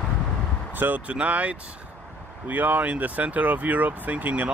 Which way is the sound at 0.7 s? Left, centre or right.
Right.